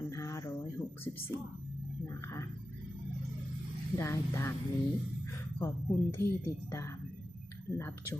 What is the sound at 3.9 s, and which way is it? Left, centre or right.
Speech, centre.